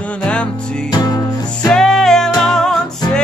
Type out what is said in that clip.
Empty. Sail on.